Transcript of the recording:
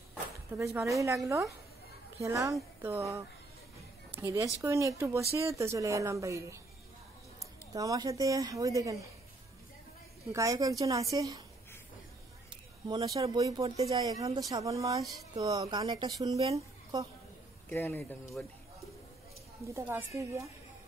তো বেশ ভালোই লাগলো, খেলাম। তো রেস্ট করে নিয়ে একটু বসে তো চলে গেলাম বাইরে। তো আমার সাথে ওই দেখেন গায়ক একজন আছে, মনসার বই পড়তে যায়। এখন তো শ্রাবণ মাস, তো গান একটা শুনবেন। দুটা কাজ গিয়া।